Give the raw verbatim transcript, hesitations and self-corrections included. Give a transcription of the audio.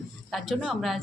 তার জন্য আমরা।